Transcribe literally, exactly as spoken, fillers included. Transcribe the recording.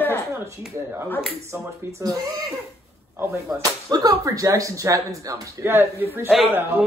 Catch me on a cheat day. I will eat so much pizza. I'll make myself sick. Look out for Jackson Chapman's. No, I'm just kidding. Yeah, your free Hey, shout out.